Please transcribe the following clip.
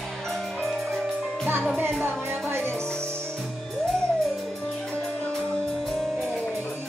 バンドメンバーもやばいです。